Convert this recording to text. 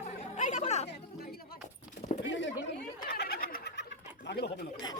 এই দেখো না। না গেলে হবে না।